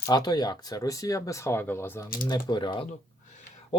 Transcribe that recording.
А то як це? Росія без Хагалаза? Непорядок.